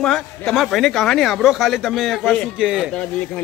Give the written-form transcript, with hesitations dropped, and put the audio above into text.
તમારા ભાઈની કહાની સાંભળો ખાલી તમે એકવાર, શું કે.